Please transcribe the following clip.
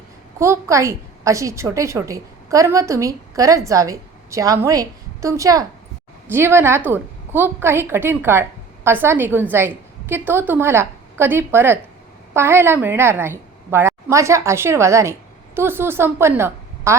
खूप काही अशी छोटे छोटे कर्म तुम्ही करत जावे, ज्यामुळे तुमच्या जीवनातून खूप काही कठीण काळ असा निघून जाईल की तो तुम्हाला कधी परत पाहायला मिळणार नाही. बाळा, माझ्या आशीर्वादाने तू सुसंपन्न.